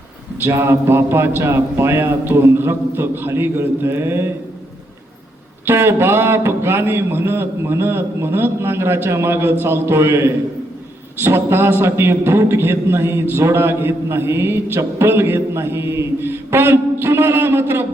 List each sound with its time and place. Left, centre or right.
0.4 s a man's voice: right
5.6 s a man's voice: right